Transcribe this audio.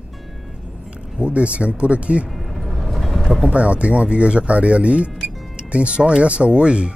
Vou descendo por aqui para acompanhar. Tem uma viga jacaré ali. Tem só essa hoje.